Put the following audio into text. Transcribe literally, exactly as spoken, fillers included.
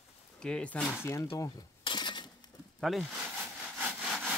Qué están haciendo. ¿Sale?